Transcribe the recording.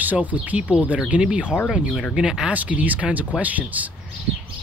Yourself with people that are going to be hard on you and are going to ask you these kinds of questions.